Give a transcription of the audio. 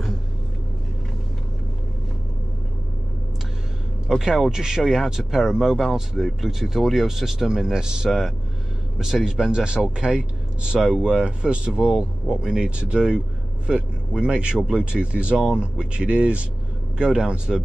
Okay, I'll just show you how to pair a mobile to the Bluetooth audio system in this Mercedes-Benz SLK. So first of all, what we need to do, we make sure Bluetooth is on, which it is. Go down to the